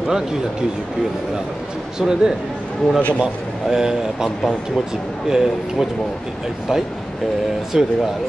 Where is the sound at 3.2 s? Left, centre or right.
Centre.